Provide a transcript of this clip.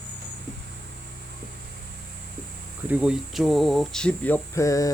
그리고 이쪽 집 옆에